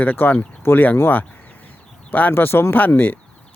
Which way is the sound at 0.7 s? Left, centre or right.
Left.